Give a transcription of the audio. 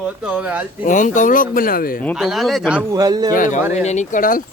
હતો હવે હાલતી. ઓમ તો વ્લોગ બનાવે. હું તો હાલ જાવું હાલ ને હવે મારે. ક્યાં જાવું એને નીકળ હાલ.